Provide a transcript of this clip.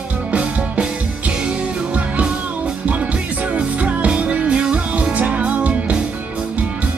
Kicking around on a piece of ground in your own town.